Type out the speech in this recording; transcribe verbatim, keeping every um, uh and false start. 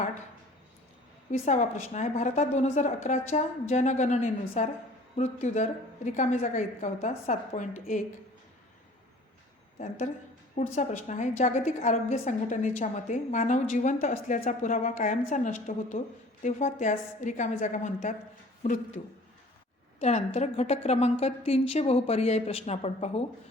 आठ. विसावा प्रश्न आहे, भारतात दोन हजार अकराच्या जनगणनेनुसार मृत्यूदर रिकामी जागा इतका होता, सात पॉईंट एक. त्यानंतर पुढचा प्रश्न आहे, जागतिक आरोग्य संघटनेच्या मते मानव जिवंत असल्याचा पुरावा कायमचा नष्ट होतो तेव्हा त्यास रिकामी जागा म्हणतात, मृत्यू. त्यानंतर घटक क्रमांक तीनचे बहुपर्यायी प्रश्न आपण पाहू.